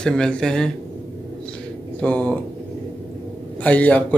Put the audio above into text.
से मिलते हैं। तो आइए आपको।